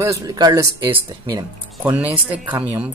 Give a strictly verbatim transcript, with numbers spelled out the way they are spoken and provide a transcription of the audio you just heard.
Voy a explicarles este. Miren, con este camión.